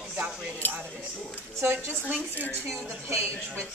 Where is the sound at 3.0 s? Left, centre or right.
Right.